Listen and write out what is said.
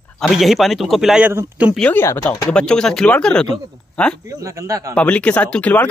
अभी यही पानी तुमको पिलाया जाता, तुम पियोगे यार? बताओ, तो बच्चों के साथ खिलवाड़ कर रहे हो तुम? हाँ? इतना गंदा काम। पब्लिक के साथ तुम खिलवाड़।